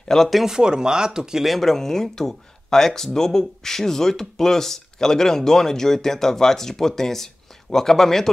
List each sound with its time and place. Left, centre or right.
0.1 s speech: centre
0.5 s speech: centre
1.4 s speech: centre